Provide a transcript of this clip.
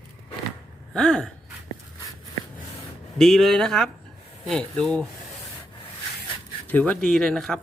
ดีเลยนะครับ นี่ดู ถือว่าดีเลยนะครับ